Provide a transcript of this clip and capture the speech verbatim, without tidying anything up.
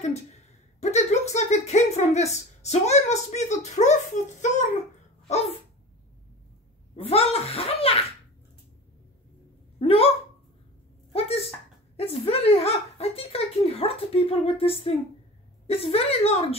But it looks like it came from this, so I must be the true Thor of Valhalla. No? What is... It's very hard. I think I can hurt people with this thing. It's very large.